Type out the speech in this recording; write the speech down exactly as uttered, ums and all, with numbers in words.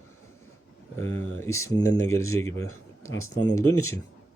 Ee, isminden de geleceği gibi aslan olduğun için.